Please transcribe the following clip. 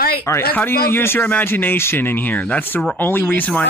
All right, how do you use your imagination in here? That's the only reason why